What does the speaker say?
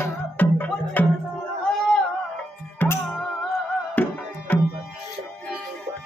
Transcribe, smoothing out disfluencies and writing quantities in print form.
பொன்னானா.